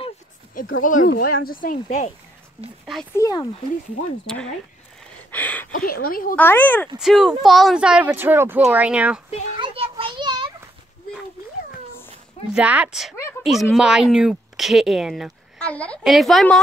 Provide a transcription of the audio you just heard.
If it's a girl or a boy, I'm just saying they. I see them. At least one is there, right? Okay, let me hold. I need to fall inside of a turtle pool right now. That is my new kitten. And if my mom